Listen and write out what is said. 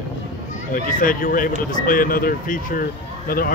Like you said, you were able to display another feature, another